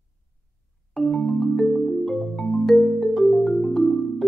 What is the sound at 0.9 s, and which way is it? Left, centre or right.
Music, centre.